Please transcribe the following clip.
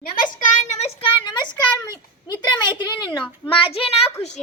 नमस्कार, नमस्कार, नमस्कार मित्रमैत्रिणींनो, माझे नाव खुशी.